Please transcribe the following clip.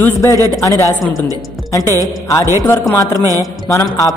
Use by date అని రాసి ఉంటుంది. అంటే ఆ డేట్ వరకు మాత్రమే మనం ఆ